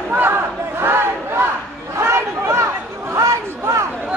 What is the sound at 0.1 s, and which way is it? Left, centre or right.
Battle cry, right.